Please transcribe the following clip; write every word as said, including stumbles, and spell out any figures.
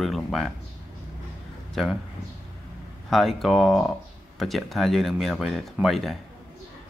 រឿងលំបាកអញ្ចឹងហើយក៏បញ្ជាក់ថាយើងនឹងមានអ្វីដែលថ្មីដែរ។